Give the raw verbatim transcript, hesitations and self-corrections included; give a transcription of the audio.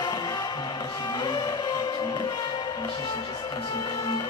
Maybe should leave that up to me, and she should just consider.